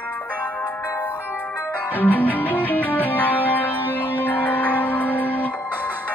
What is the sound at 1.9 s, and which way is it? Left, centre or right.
Music, left.